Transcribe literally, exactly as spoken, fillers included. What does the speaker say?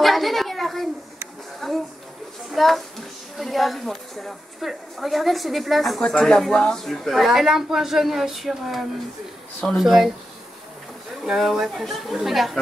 Regardez là, il y a la reine. Là, regarde. Tu peux... Regardez, elle se déplace. À quoi tu la vois? Super. Elle a un point jaune sur... Euh... Sur Sur le dos. Elle. Euh, ouais, presque. Regarde.